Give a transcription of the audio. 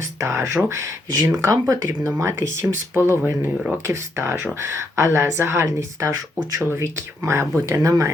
Стажу. Жінкам потрібно мати 7,5 років стажу, але загальний стаж у чоловіків має бути не менше.